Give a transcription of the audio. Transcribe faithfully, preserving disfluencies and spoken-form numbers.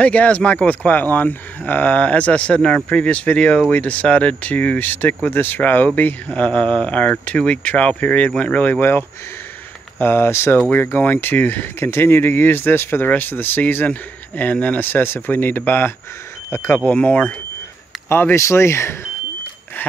Hey guys, Michael with Quiet Lawn. Uh, as I said in our previous video, we decided to stick with this Ryobi. Uh, our two-week trial period went really well. Uh, so we're going to continue to use this for the rest of the season and then assess if we need to buy a couple of more. Obviously,